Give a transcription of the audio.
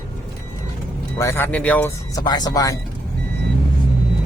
ปล่อยคลัตช์นิดเดียวสบายสบาย